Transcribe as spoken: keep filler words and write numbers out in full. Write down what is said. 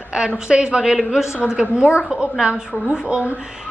Uh, nog steeds wel redelijk rustig, want ik heb morgen opnames voor Hoefon.